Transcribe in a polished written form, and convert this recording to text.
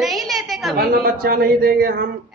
नहीं लेते कभी। वरना बच्चा नहीं देंगे हम।